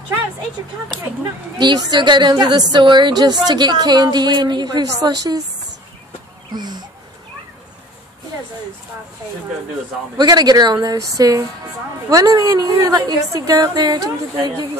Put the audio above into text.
Travis, eat your cupcake. Do you still go down to the store just to get candy and Yoo-hoo slushies? He does those 5K. She's gonna do a zombie. We gotta get her on those too. Zombie. Wasn't it me and you like used to go up there to get the